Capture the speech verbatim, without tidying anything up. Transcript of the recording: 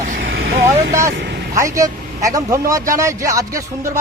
তো অয়ন দাস ভাইকে একদম ধন্যবাদ জানাই যে আজকে সুন্দর।